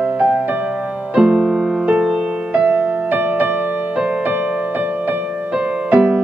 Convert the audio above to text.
(no speech)